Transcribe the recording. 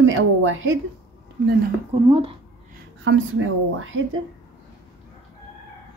101، أتمنى أنه يكون واضح. 501.